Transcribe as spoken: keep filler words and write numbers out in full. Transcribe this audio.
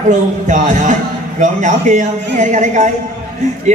Luôn. Trời ơi, rồi con nhỏ kia nghe ra đây coi.